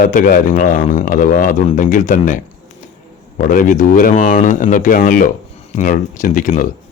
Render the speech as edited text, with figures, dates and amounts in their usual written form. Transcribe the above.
കാര്യങ്ങളാണ്, അഥവാ അതുണ്ടെങ്കിൽ തന്നെ വളരെ വിദൂരമാണ് എന്നൊക്കെയാണല്ലോ നിങ്ങൾ ചിന്തിക്കുന്നത്.